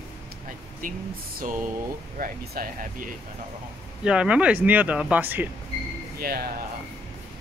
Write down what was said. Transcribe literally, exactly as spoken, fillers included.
I think so. Right beside Habit, if I'm not wrong. Yeah, I remember it's near the bus head. Yeah.